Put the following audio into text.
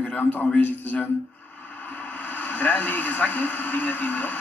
Ruimte aanwezig te zijn. Drie lege zakken, ik denk dat die erop.